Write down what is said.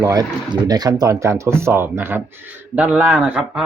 ร้อยอยู่ในขั้นตอนการทดสอบนะครับ ด้านล่างนะครับ